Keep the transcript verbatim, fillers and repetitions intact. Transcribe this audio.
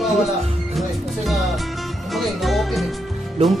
Wala. Kasi nga, kumbaga, na-open eh. Lum.